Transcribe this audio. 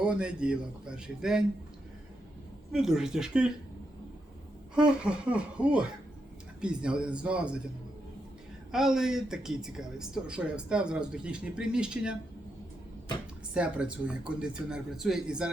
Понеділок, перший день. Не дуже тяжкий. Ха-ха-ха. Ой, пізня година знову затягнула. Але такий цікавий. Що я встав, зразу технічні приміщення. Все працює, кондиціонер працює і зараз.